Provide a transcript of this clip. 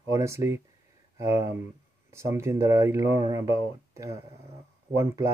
Honestly, something that I learned about OnePlus.